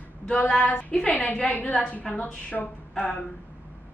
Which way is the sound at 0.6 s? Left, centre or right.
Left.